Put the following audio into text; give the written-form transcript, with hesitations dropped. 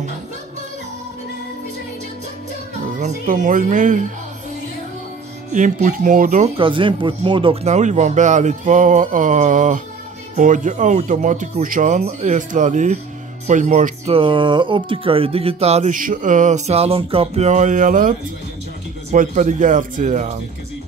Nem tudom, hogy mi. Input módok. Az input módoknál úgy van beállítva, hogy automatikusan észleli, hogy most optikai digitális szálon kapja a jelet, vagy pedig RCA-n.